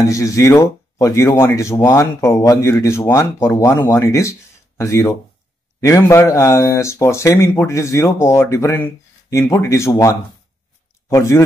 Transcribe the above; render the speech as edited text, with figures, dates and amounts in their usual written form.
This is 0. For 0 1 it is 1. For 1 0 it is 1. For 1 1 it is 0. Remember, for same input it is 0. For different input it is 1. For 0